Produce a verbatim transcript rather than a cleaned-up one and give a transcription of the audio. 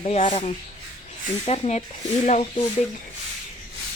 Bayarang internet, ilaw, tubig.